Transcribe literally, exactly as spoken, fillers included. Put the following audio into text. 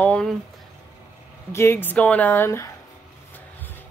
Own gigs going on.